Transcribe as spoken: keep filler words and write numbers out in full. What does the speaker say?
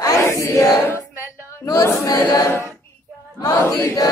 I C F, No smeller, no smeller, mouth eater. Mouth eater.